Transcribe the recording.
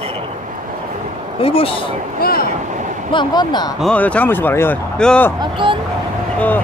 어이구, 씨. 뭐 안 갔나? 야, 잠깐만 있어봐라. 야. 아, 끈? 어.